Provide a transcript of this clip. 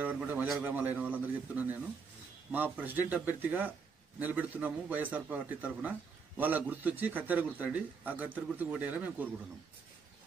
అనుకుంటే మజార్ గ్రామాలు అయిన వాళ్ళందరికీ చెప్తున్నాను నేను. మా ప్రెసిడెంట్ అభ్యర్థిగా నిలబెడుతున్నాము వైఎస్ఆర్ పార్టీ తరఫున. వాళ్ళ గుర్తొచ్చి కత్తెర గుర్తండి. ఆ కత్తెర గుర్తుకు ఓటేయాలని మేము కోరుకుంటున్నాం.